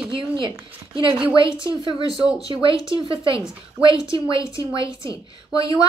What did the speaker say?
Union. You know, you're waiting for results, you're waiting for things, waiting, waiting, waiting. Well, you